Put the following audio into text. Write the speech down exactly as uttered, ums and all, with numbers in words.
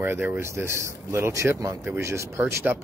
Where there was this little chipmunk that was just perched up.